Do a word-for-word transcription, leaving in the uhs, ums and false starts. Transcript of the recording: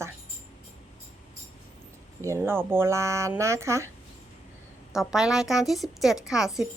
เหรียญหล่อโบราณนะคะ ต่อไปรายการที่ สิบเจ็ด ค่ะ